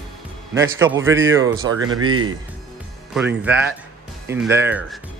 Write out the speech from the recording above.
Next couple videos are gonna be putting that in there.